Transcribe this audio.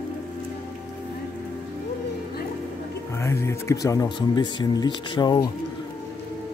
Also jetzt gibt es auch noch so ein bisschen Lichtschau.